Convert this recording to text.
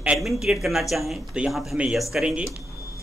Admin create करना चाहें तो यहाँ पे हमें यस करेंगे।